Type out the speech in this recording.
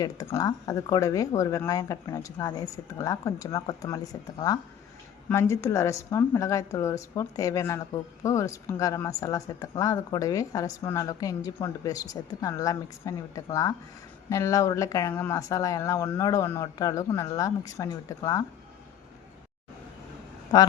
எடுத்துக்கலாம். அது கூடவே ஒரு வெங்காயம் கட் பண்ணி வச்சுக்கலாம், அதையும் சேர்த்துக்கலாம். கொஞ்சமாக கொத்தமல்லி சேர்த்துக்கலாம். மஞ்சத்தூள் அரை ஸ்பூன், மிளகாய்த்தூள் ஒரு ஸ்பூன், தேவையான அளவுக்கு உப்பு, ஒரு ஸ்பூன் கரம் மசாலா சேர்த்துக்கலாம். அது கூடவே அரை ஸ்பூன் அளவுக்கு இஞ்சி பூண்டு பேஸ்ட்டு சேர்த்து நல்லா மிக்ஸ் பண்ணி விட்டுக்கலாம். நல்லா உருளைக்கிழங்கு மசாலா எல்லாம் ஒன்றோட ஒன்று ஒட்டுற அளவுக்கு நல்லா மிக்ஸ் பண்ணி விட்டுக்கலாம்.